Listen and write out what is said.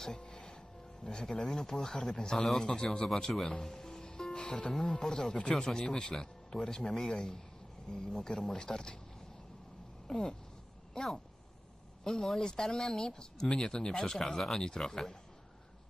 Desde que la vi no puedo dejar de pensar en ella. Ale odkąd ją zobaczyłem, Pero también me importa lo que pienses wciąż o niej tú. myślę. Tú eres mi amiga y no quiero molestarte. No. Molestarme a mí, pues. Mnie to nie przeszkadza ani trochę.